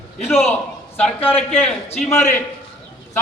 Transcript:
ಇದು ಸರ್ಕಾರಕ್ಕೆ ಚೀಮಾರಿ.